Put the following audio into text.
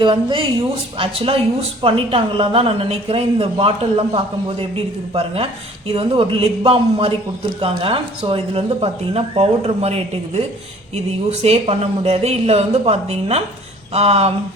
இது வந்து ஆக்சுவலாக யூஸ் பண்ணிட்டாங்களா தான் நான் நினைக்கிறேன். இந்த பாட்டில்லாம் பார்க்கும்போது எப்படி இருக்குது பாருங்கள். இது வந்து ஒரு லிப் பாம் மாதிரி கொடுத்துருக்காங்க. ஸோ இதில் வந்து பார்த்தீங்கன்னா பவுட்ரு மாதிரி எட்டுக்குது. இது யூஸே பண்ண முடியாது. இல்லை வந்து பார்த்தீங்கன்னா.